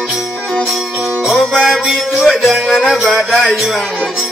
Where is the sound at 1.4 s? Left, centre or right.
Centre.